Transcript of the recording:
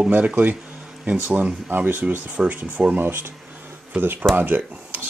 Medically, insulin obviously was the first and foremost for this project.